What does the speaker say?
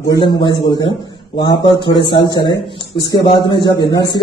Golden mobiles बोलकर, वहाँ पर थोड़े साल चले। उसके बाद में जब NRC।